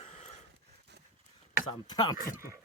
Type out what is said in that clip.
Sam pram.